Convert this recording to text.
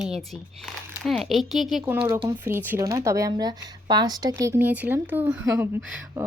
নিয়েছি। হ্যাঁ, এই কেকে কোনো রকম ফ্রি ছিল না, তবে আমরা 5টা কেক নিয়েছিলাম, তো।